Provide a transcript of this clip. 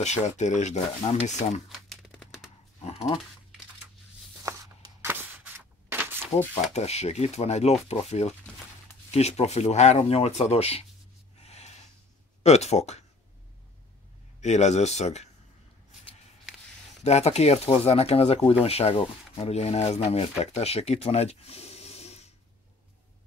Eltérés, de nem hiszem. Aha. Hoppá, tessék, itt van egy low profil, kis profilú 3/8-os, 5 fok. Élezőszög. De hát aki ért hozzá, nekem ezek újdonságok, mert ugye én ehhez nem értek. Tessék, itt van egy.